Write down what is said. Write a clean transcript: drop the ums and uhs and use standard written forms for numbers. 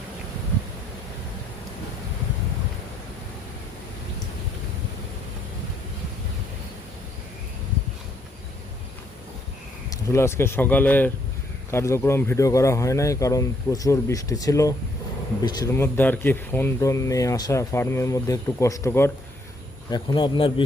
আসলে আজকে সকালের কার্যক্রম ভিডিও করা হয় নাই, কারণ প্রচুর বৃষ্টি ছিল। বৃষ্টির মধ্যে আর কি ফোন টোন নিয়ে আসা ফার্মের মধ্যে একটু কষ্টকর। এখনও আপনার।